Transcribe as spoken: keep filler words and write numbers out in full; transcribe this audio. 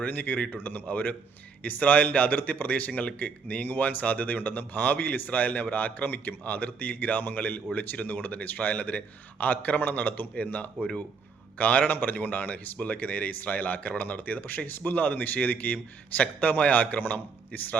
നുഴഞ്ഞു കയറിയിട്ടുണ്ടെന്നും അവർ ഇസ്രായേലിന്റെ അതിർത്തി പ്രദേശങ്ങൾക്ക് നീങ്ങുവാൻ സാധ്യതയുണ്ടെന്നും ഭാവിയിൽ ഇസ്രായേലിനെ അവർ ആക്രമിക്കും, അതിർത്തി ഗ്രാമങ്ങളിൽ ഒളിച്ചിരുന്നു കൊണ്ട് തന്നെ ഇസ്രായേലിനെതിരെ ആക്രമണം നടത്തും എന്ന ഒരു കാരണം പറഞ്ഞുകൊണ്ടാണ് ഹിസ്ബുള്ളയ്ക്ക് നേരെ ഇസ്രായേൽ ആക്രമണം നടത്തിയത്. പക്ഷേ ഹിസ്ബുള്ള അത് നിഷേധിക്കുകയും ശക്തമായ ആക്രമണം ഇസ്രായേൽ.